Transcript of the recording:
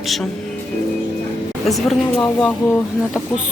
Звернула увагу на таку.